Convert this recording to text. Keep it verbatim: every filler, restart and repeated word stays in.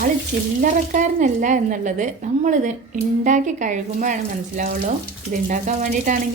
ആള് ചില്ലറക്കാരനല്ല എന്നുള്ളത് നമ്മളിത് ഉണ്ടാക്കി കഴുകുമ്പോഴാണ് മനസ്സിലാവുള്ളൂ. ഇത് ഉണ്ടാക്കാൻ വേണ്ടിയിട്ടാണെങ്കിൽ.